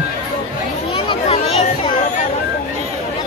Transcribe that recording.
Tiene cabeza.